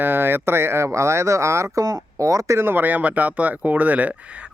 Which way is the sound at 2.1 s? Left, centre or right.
Right.